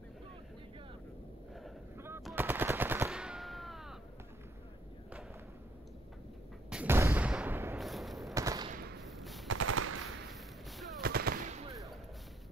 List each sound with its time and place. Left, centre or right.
1.5 s machine gun: centre
6.7 s artillery fire: centre
8.4 s fusillade: centre
9.2 s machine gun: centre
9.5 s machine gun: right
11.0 s machine gun: right